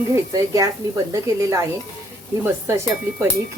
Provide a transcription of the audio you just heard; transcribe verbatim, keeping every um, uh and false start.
घ्यायचंय. गॅस मी बंद केलेला आहे. ही मस्त अशी आपली पनीर.